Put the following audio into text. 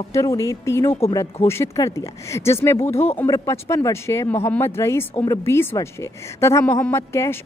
डॉक्टरों ने तीनों को मृत घोषित कर दिया, जिसमें बूधो उम्र 55 वर्षीय, मोहम्मद रईस उम्र 20 वर्षीय तथा मोहम्मद कैश।